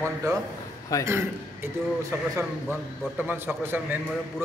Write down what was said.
মহন্ত। হয়। এইটো চক্ৰেশ্বৰ, বৰ্তমান চক্ৰেশ্বৰ মেইন।